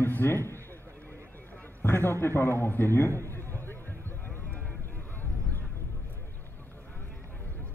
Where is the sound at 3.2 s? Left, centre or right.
Left.